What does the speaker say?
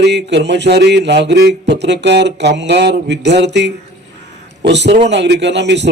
कर्मचारी, नागरिक, पत्रकार, कामगार, विद्यार्थी व सर्व नागरिकांना मी.